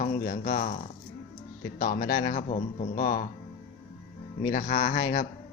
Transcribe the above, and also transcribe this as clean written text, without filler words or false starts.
ทองเหลืองก็ ติดต่อมาได้นะครับผมก็ มีราคาให้ครับ